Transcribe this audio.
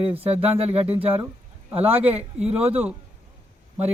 శ్రద్ధాంజలి ఘటించారు. అలాగే ఈరోజు మరి.